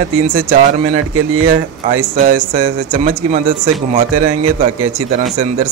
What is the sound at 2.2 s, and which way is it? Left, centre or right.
A man's voice, right.